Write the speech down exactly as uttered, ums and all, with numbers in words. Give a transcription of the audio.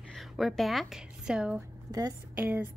We're back. So this is